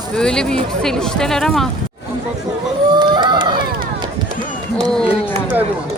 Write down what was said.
Böyle bir yükselişteler ama. Oo.